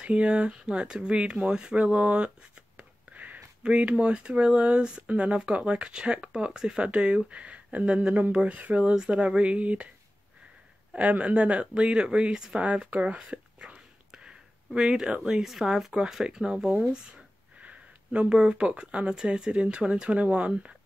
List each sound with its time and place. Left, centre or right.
0.0 s speech: right
8.9 s speech: centre
10.9 s speech: right
14.1 s a sound: centre
15.6 s speech: centre